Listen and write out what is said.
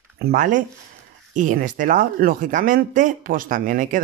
¿Vale? Y en este lado, lógicamente, pues también hay que